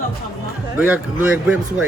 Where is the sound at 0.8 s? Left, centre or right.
Centre.